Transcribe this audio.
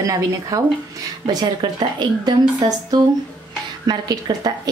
બનાવીને ખાઓ. બજાર કરતાં એકદમ સસ્તું, માર્કેટ કરતાં.